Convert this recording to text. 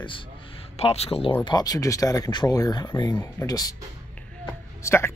Pops galore. Pops are just out of control here. I mean, they're just stacked.